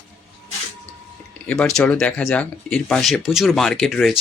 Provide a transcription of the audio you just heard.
এবার চলো দেখা যাক, এর পাশে প্রচুর মার্কেট রয়েছে।